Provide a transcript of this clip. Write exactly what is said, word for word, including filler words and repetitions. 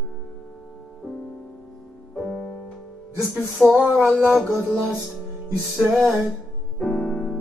Just before our love got lost, you said.